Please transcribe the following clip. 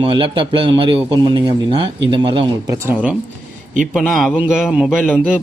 லேப்டாப்பில் இந்த மாதிரி ஓப்பன் பண்ணிங்க அப்படின்னா இந்த மாதிரி தான் உங்களுக்கு பிரச்சனை வரும். இப்போ நான் அவங்க மொபைலில் வந்து